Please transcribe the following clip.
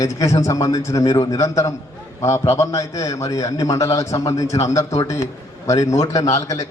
Education సంబంధించిన మీరు నిరంతరం మా ప్రభన్న అయితే మరి అన్ని మండలాలకు సంబంధించిన అందరితోటి మరి నోట్ల నాలుక.